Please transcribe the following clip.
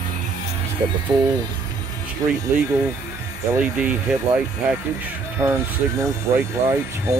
It's got the full street legal LED headlight package, turn signals, brake lights, horn.